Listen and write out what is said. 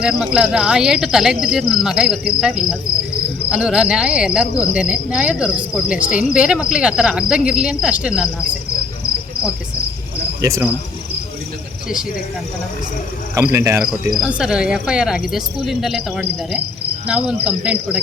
ಬೇರೆ ಮಕ್ಕಳಾದ್ರೆ ಆ ಏಟು ತಲೆಗೆ ಬಿದ್ದಿದ್ರೆ ನನ್ನ ಮಗ ಇವತ್ತು ಇರ್ತಾ ಇರಲಿಲ್ಲ ಅಲ್ವರ? ನ್ಯಾಯ ಎಲ್ಲರಿಗೂ ಒಂದೇನೆ, ನ್ಯಾಯ ದೊರಕಿಸ್ಕೊಡ್ಲಿ ಅಷ್ಟೇ. ಇನ್ನು ಬೇರೆ ಮಕ್ಕಳಿಗೆ ಆ ಥರ ಆಗ್ದಂಗೆ ಇರಲಿ ಅಂತ ಅಷ್ಟೇ ನನ್ನ ಆಸೆ. Okay sir. ಹೆಸರು ಮೇಡಮ್? ಶಶಿರೇಖಾ ಅಂತ ನಮ್ಮ. ಕಂಪ್ಲೇಂಟ್ ಯಾರು ಕೊಟ್ಟಿದ್ದಾರೆ? ಹ್ಞೂ ಸರ್, FIR ಆಗಿದೆ. ಸ್ಕೂಲಿಂದಲೇ ತೊಗೊಂಡಿದ್ದಾರೆ. ನಾವು ಒಂದು ಕಂಪ್ಲೇಂಟ್ ಕೂಡ.